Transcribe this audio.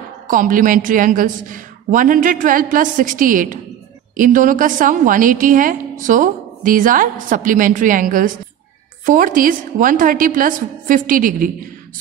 complementary angles. 112 plus 68, इन दोनों का सम 180 है, so these are supplementary angles. Fourth is 130 plus 50 degree.